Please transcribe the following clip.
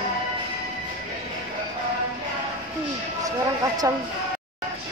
Sekarang kacang.